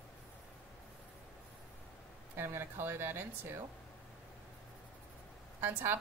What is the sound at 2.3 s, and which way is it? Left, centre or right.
A woman's voice, right.